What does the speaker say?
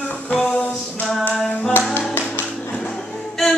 Cross my mind.